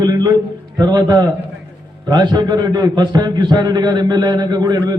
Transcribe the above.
ఇండ్లు. తర్వాత Rajasekhar Reddy first time కిషారెడ్డి గారు ఎమ్మెల్యే అయినాక కూడా 80.